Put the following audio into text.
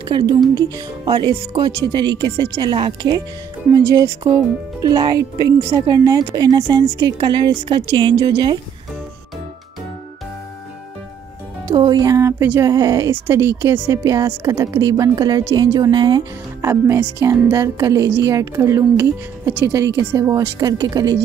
कर दूँगी और इसको अच्छे तरीके से चला के मुझे इसको लाइट पिंक सा करना है, तो इन अ सेंस के कलर इसका चेंज हो जाए। तो यहाँ पे जो है इस तरीके से प्याज का तकरीबन कलर चेंज होना है। अब मैं इसके अंदर कलेजी ऐड कर लूँगी, अच्छी तरीके से वॉश करके कलेजी।